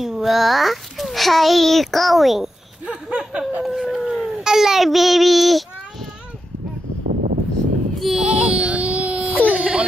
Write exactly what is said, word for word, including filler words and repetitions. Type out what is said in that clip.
How are you going? Hello, baby.